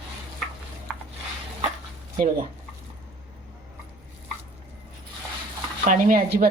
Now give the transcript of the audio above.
हे बघा, पाणी मी अजिबात.